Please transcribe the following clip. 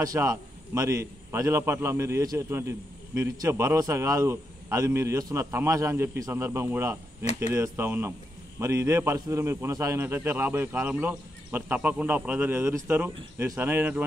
మరి ప్రజల పట్ల మీరు చేసేటువంటి మీరు ఇచ్చే భరోసా కాదు, అది మీరు చేస్తున్న తమాషా అని చెప్పి ఈ సందర్భం కూడా మేము తెలియజేస్తూ ఉన్నాం. మరి ఇదే పరిస్థితులు మీరు కొనసాగినట్లయితే రాబోయే కాలంలో మరి తప్పకుండా ప్రజలు ఎదురిస్తారు. మీరు సరైనటువంటి